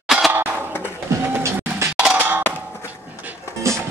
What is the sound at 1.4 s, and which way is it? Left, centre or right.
Music, right.